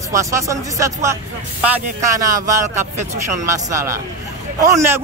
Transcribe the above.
Fwa, 77 fwa, pa gen kanaval k ap fèt sou Channmas la la. On nèg.